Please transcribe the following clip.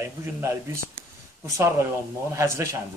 Bu günləri biz Qusar rayonunun Həcrə kəndindəyik.